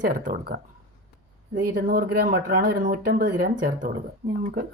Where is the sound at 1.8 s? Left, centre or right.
Right.